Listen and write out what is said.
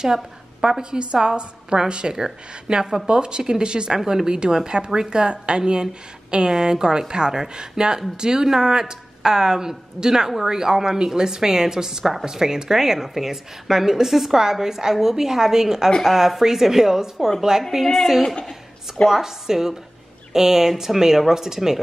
Ketchup, barbecue sauce, brown sugar. Now for both chicken dishes, I'm going to be doing paprika, onion, and garlic powder. Now do not worry, all my meatless fans or subscribers, fans, girl, I ain't got no fans. My meatless subscribers, I will be having a freezer meals for black bean soup, squash soup, and tomato, roasted tomato.